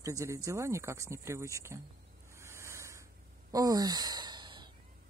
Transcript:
Распределить дела никак с непривычки. Ой.